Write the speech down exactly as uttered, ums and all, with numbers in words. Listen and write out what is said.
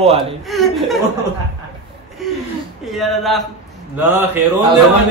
والي. یاره دا دا خیرون دی.